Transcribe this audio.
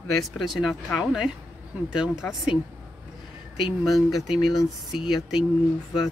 Véspera de Natal, né? Então tá assim. Tem manga, tem melancia, tem uva,